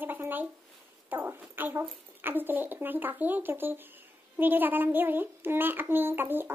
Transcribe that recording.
पसंद आई। तो I hope अभी के लिए इतना ही काफ़ी है, क्योंकि वीडियो ज़्यादा लंबी हो रही है। मैं अपनी कभी।